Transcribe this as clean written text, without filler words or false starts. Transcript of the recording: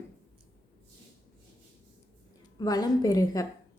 வளம் பெறுக.